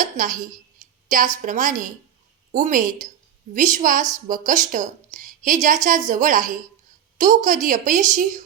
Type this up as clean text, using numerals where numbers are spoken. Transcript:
नाही. त्याचप्रमाणे उमेद, विश्वास व कष्ट हे ज्याच्या जवळ आहे तो कधी अपयशी.